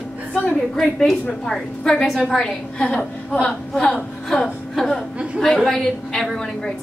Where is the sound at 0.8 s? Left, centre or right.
Centre.